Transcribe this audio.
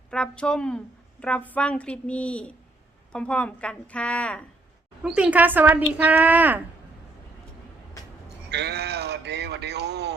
รับชมรับฟังคลิปนี้พร้อมๆกันค่ะ ลุงติ่งคะสวัสดีค่ะ เออหวัดดีหวัดดีโอ้